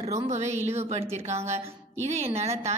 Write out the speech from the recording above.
ரொம்பவே இழிவுபடுத்தியிருக்காங்க. இதை என்னால்.